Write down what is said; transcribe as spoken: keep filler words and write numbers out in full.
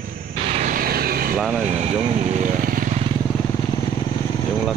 Lá nó giống như giống lá.